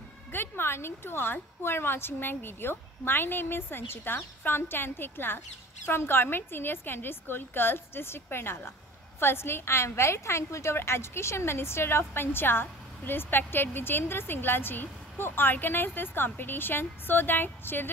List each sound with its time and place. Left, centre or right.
0.3 s a woman's voice: left